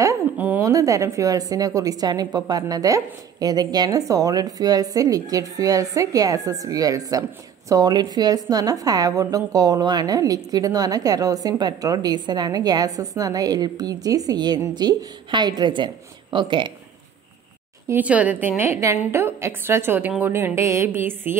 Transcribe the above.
മൂന്ന് തരം ഫ്യൂവൽസിനെ കുറിച്ചാണ് ഇപ്പോൾ പറഞ്ഞത്. ഏതൊക്കെയാണ്? Solid fuels, liquid fuels, gases fuels. Solid fuels എന്ന് പറഞ്ഞാൽ ഫയർവുഡും കോളുമാണ്. ലിക്വിഡ് എന്ന് പറഞ്ഞാൽ കെറോസിൻ, പെട്രോൾ, ഡീസലാണ്. ഗ്യാസസ് എന്ന് പറഞ്ഞാൽ LPG, CNG, hydrogen. Okay, ഈ ചോദ്യത്തിന് രണ്ട് എക്സ്ട്രാ ചോദ്യം കൂടിയുണ്ട്, A, B, C.